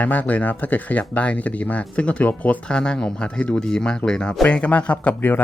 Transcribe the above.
มากเลยนะครับ ถ้าเกิดขยับได้นี่จะดีมาก ซึ่งก็ถือว่าโพสท่านั่งออกมาให้ดูดีมากเลยนะครับ เป็นไงกันบ้างครับกับ Real